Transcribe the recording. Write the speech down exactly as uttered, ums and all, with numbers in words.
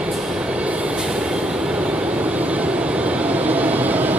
(no speech)